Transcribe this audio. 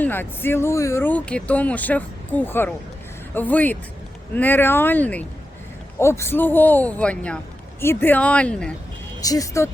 Цілую руки тому шеф-кухару. Вид нереальний, обслуговування ідеальне, чистота.